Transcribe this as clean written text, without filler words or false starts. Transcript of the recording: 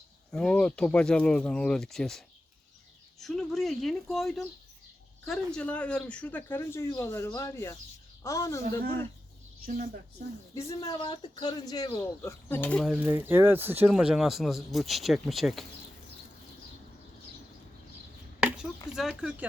O topacalı oradan uğradıkça. Şunu buraya yeni koydum. Karıncalar örmüş. Şurada karınca yuvaları var ya. Anında Aha. buraya. Şuna baksana. Bizim ev artık karınca evi oldu. Vallahi billahi. Evet, sıçırmayacaksın aslında bu çiçek mi çek. Çok güzel kök.